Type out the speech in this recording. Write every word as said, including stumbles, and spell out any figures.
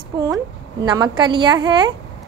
Spoon नमक का लिया है।